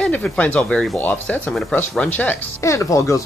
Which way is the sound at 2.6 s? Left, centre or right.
Left.